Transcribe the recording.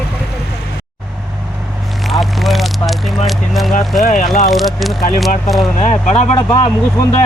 ಆತು, ಇವತ್ತು ಪಾರ್ಟಿ ಮಾಡಿ ತಿನ್ನಂಗಾತ. ಎಲ್ಲ ಅವ್ರ ತಿಂದು ಖಾಲಿ ಮಾಡ್ತಾರ ಅದನ್ನ. ಬಡ ಬಡ ಬಾ, ಮುಗಿಸ್ಕೊಂಡ.